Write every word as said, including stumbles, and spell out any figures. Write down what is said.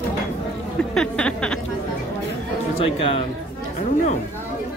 It's like, um, I don't know.